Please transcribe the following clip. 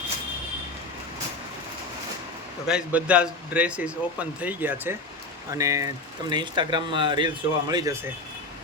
તો ગાઈઝ, બધા જ ડ્રેસીસ ઓપન થઈ ગયા છે અને તમને ઇન્સ્ટાગ્રામમાં રીલ્સ જોવા મળી જશે.